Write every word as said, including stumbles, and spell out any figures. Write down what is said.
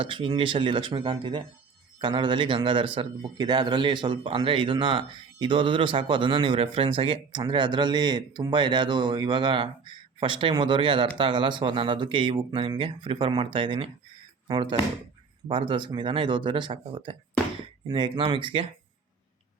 ಲಕ್ಷ್ಮಿ ಇಂಗ್ಲೀಷಲ್ಲಿ ಲಕ್ಷ್ಮೀಕಾಂತ್ ಇದೆ, ಕನ್ನಡದಲ್ಲಿ ಗಂಗಾಧರ್ ಸರ್ ಬುಕ್ ಇದೆ. ಅದರಲ್ಲಿ ಸ್ವಲ್ಪ ಅಂದರೆ ಇದನ್ನು ಇದು ಓದಿದ್ರು ಸಾಕು, ಅದನ್ನು ನೀವು ರೆಫರೆನ್ಸಾಗಿ ಅಂದರೆ ಅದರಲ್ಲಿ ತುಂಬ ಇದೆ. ಅದು ಇವಾಗ ಫಸ್ಟ್ ಟೈಮ್ ಓದೋರಿಗೆ ಅದು ಅರ್ಥ ಆಗಲ್ಲ. ಸೊ ನಾನು ಅದಕ್ಕೆ ಈ ಬುಕ್ನ ನಿಮಗೆ ಪ್ರಿಫರ್ ಮಾಡ್ತಾಯಿದ್ದೀನಿ. ನೋಡ್ತಾ ಇರ್ಬೋದು, ಭಾರತದ ಸಂವಿಧಾನ ಇದು ಓದಿದ್ರೆ ಸಾಕಾಗುತ್ತೆ. ಇನ್ನು ಎಕನಾಮಿಕ್ಸ್ಗೆ.